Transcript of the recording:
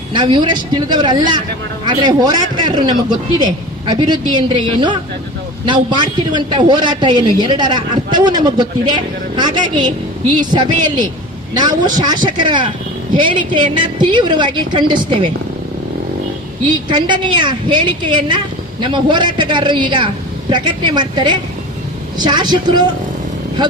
ನಾವು ಇವರಷ್ಟು ತಿಳಿದವರಲ್ಲ, ಆದ್ರೆ ಹೋರಾಟಗಾರರು ನಮಗೆ ಗೊತ್ತಿದೆ ಅಭಿವೃದ್ಧಿ ಅಂದ್ರೆ ಏನು, ನಾವು ಮಾಡ್ತಿರುವಂತ ಹೋರಾಟ ಏನು, ಎರಡರ ಅರ್ಥವೂ ನಮಗೆ ಗೊತ್ತಿದೆ. ಹಾಗಾಗಿ ಈ ಸಭೆಯಲ್ಲಿ ನಾವು ಶಾಸಕರ ಹೇಳಿಕೆಯನ್ನ ತೀವ್ರವಾಗಿ ಖಂಡಿಸ್ತೇವೆ. ಈ ಖಂಡನೆಯ ಹೇಳಿಕೆಯನ್ನ ನಮ್ಮ ಹೋರಾಟಗಾರರು ಈಗ ಪ್ರಕಟಣೆ ಮಾಡ್ತಾರೆ. ಶಾಸಕರು.